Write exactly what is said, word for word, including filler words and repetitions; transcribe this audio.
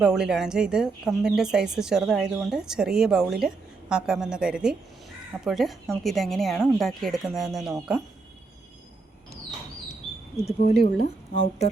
ബൗളിലാണ് വെച്ചാൽ ഇത് കമ്പിന്റെ സൈസ് ചെറുതായതുകൊണ്ട് ചെറിയ ബൗളിൽ ആക്കാമെന്ന് കരുതി. അപ്പോൾ നമുക്കിതെങ്ങനെയാണ് ഉണ്ടാക്കിയെടുക്കുന്നതെന്ന് നോക്കാം. ഇതുപോലെയുള്ള ഔട്ടർ.